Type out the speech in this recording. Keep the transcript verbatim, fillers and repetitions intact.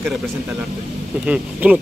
¿Qué representa el arte? Ujú. Tú no.